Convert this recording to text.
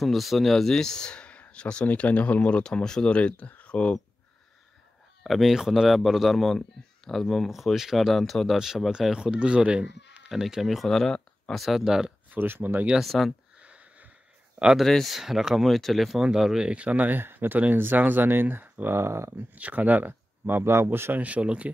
Дӯстони азиз, шахсоне ки айни ҳол моро тамошо доред, хоб, ҳамин хонаро бародармон аз мо хоҳиш карданд, то дар шабакаи худ гузорем, яъне ки ҳамин хонаро мақсад дар фурӯшмондагӣ ҳастанд. Адрес, рақамҳои телефон дар рӯи экран, метавонед занг занед ва чӣ қадар маблағ боша, иншоалло ки.